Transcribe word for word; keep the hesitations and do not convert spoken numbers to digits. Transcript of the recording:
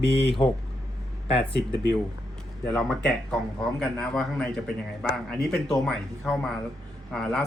บี หก แปดสิบ ดับเบิลยู เดี๋ยวเรามาแกะกล่องพร้อมกันนะว่าข้างในจะเป็นยังไงบ้าง อันนี้เป็นตัวใหม่ที่เข้ามาอ่าล่า